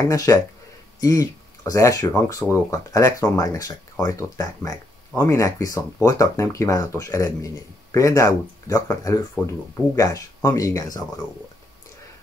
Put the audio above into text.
Mágnesek, így az első hangszórókat elektromágnesek hajtották meg, aminek viszont voltak nem kívánatos eredményei. Például gyakran előforduló búgás, ami igen zavaró volt.